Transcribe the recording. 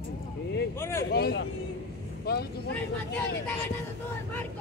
Sí. ¡Corre! ¡Ay, Mateo, te está ganando todo el marco!